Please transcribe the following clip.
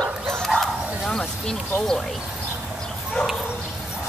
'Cause I'm a skinny boy.